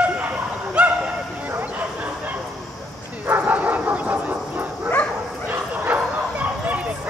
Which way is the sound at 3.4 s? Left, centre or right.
Right.